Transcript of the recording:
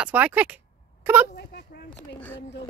That's why. Quick. Come on. All the way back round to England.